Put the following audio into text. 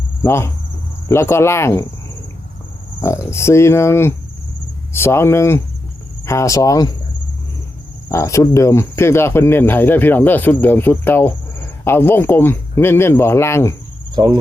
เนาะ แล้วก็ล่าง 41 21 52 ชุดเดิม เพียงแต่เพิ่นเน้นให้ได้พี่น้องเด้อ ชุดเดิมชุดเก่า วงกลมเน้นๆ บ่ล่าง 21